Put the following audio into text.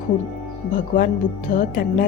खूण. भगवान बुद्ध त्यांना.